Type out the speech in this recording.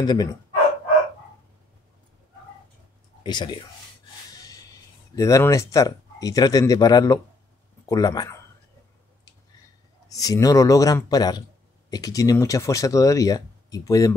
Del menú. Ahí salieron. Le dan un start y traten de pararlo con la mano. Si no lo logran parar, es que tiene mucha fuerza todavía y pueden.